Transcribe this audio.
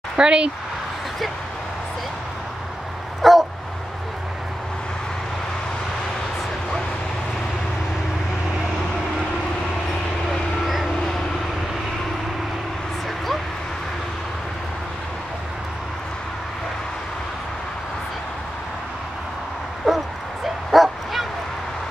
Ready? Okay. Sit. Good girl. Circle. Good girl. Circle. Sit. Sit. Down.